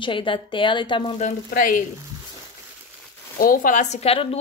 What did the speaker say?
aí da tela e tá mandando pra ele. Ou falar assim, quero do